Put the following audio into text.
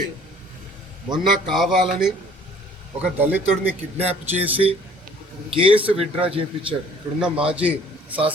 మొన్న కావాలని ఒక దళితుడిని కిడ్నాప్ చేసి కేసు విత్డ్రా చేయించారు. ఇక్కడున్న మాజీ.